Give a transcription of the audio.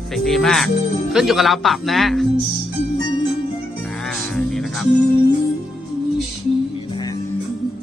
เสียงดีมาก ขึ้นอยู่กับเราปรับนะ นี่นะครับ นี่นะฮะ